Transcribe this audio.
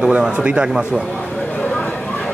でございます。ちょっといただきますわ。